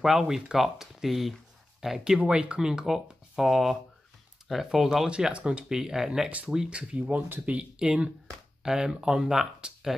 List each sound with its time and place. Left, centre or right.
0.0 s speech: centre
2.2 s speech: right
2.6 s speech: centre
5.1 s speech: centre
5.7 s speech: centre
6.8 s speech: right
7.4 s speech: right
8.6 s speech: centre